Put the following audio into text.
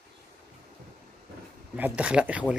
مع الدخلة اخوان.